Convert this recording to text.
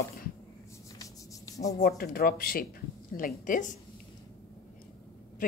Or water drop shape like this.